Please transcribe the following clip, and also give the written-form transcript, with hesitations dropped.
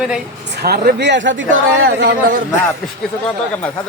Sir বিয়া শাদী করে। না, কিছু করার দরকার নাই।